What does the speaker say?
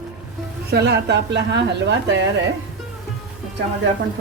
चला, आता आपला हा हलवा तयार आहे. त्याच्यामध्ये आपण